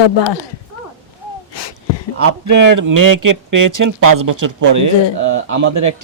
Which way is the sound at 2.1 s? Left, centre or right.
Right.